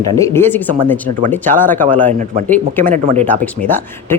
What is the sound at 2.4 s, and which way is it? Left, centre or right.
Speech, centre.